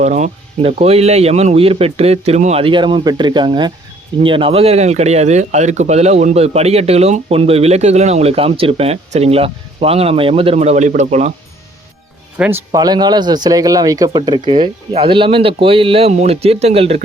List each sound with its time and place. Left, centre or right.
0.0 s speech: right
12.4 s speech: centre